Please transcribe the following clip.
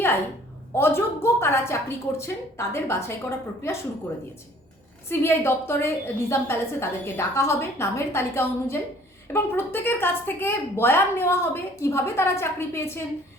অযোগ্য কারা চাকরি করছেন তাদের বাছাই করার প্রক্রিয়া শুরু করে দিয়েছে। সিবিআই দপ্তরে নিজাম প্যালেসে তাদেরকে ডাকা হবে নামের তালিকা অনুযায়ী এবং প্রত্যেকের কাছ থেকে বয়ান নেওয়া হবে কিভাবে তারা চাকরি পেয়েছেন,